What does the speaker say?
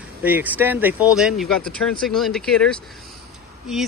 They extend, they fold in. You've got the turn signal indicators.